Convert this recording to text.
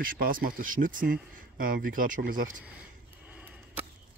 Spaß macht, ist Schnitzen, wie gerade schon gesagt.